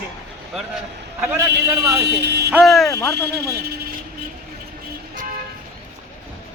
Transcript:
આગળ ડીઝલમાં આવે. હે, મારતો નહીં મને.